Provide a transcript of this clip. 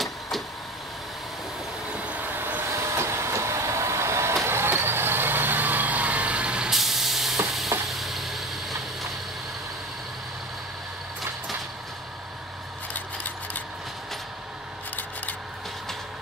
(no speech)